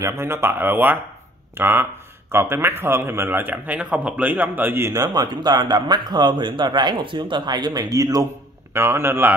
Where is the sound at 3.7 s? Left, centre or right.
Right.